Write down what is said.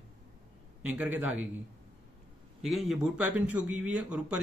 Anchor के धागे की, ठीक है। ये boot piping show की हुई है और ऊपर।